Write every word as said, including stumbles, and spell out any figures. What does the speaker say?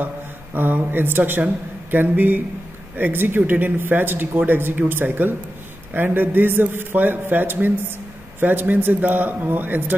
uh, instruction can be executed in fetch, decode, execute cycle. And this uh, fetch means fetch means the uh, instruction.